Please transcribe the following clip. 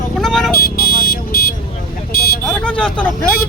ఉండమను. నరకం చేస్తున్నావు. పేగులు.